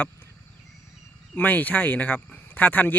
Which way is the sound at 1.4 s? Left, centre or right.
Left.